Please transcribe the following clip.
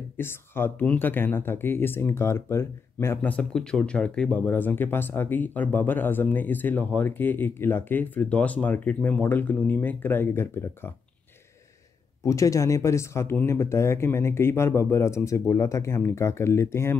इस खातून का कहना था कि इस इनकार पर मैं अपना सब कुछ छोड़ छाड़ के बाबर आज़म के पास आ गई और बाबर आज़म ने इसे लाहौर के एक इलाके फिरदौस मार्केट में मॉडल कॉलोनी में किराए के घर पर रखा। पूछे जाने पर इस खातून ने बताया कि मैंने कई बार बाबर आज़म से बोला था कि हम निकाह कर लेते हैं।